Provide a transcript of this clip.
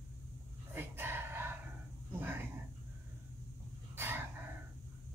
8, 9, 10.